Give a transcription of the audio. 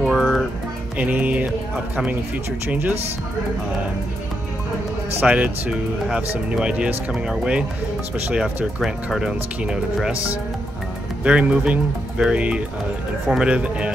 For any upcoming future changes. Excited to have some new ideas coming our way, especially after Grant Cardone's keynote address. Very moving, very informative, and